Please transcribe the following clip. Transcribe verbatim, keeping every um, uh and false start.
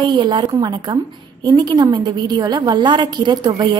எல்லாருக்கும் வணக்கம். இன்றைக்கி நம்ம இந்த வீடியோவில் வல்லாரக்கீரை துவையல்.